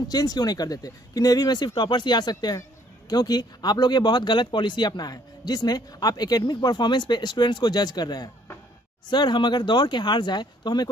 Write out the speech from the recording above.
Change क्यों नहीं कर देते कि नेवी में सिर्फ टॉपर्स ही आ सकते हैं? क्योंकि आप लोग ये बहुत गलत पॉलिसी अपना है जिसमें आप एकेडमिक परफॉर्मेंस पे स्टूडेंट्स को जज कर रहे हैं। सर, हम अगर दौड़ के हार जाए तो हमें।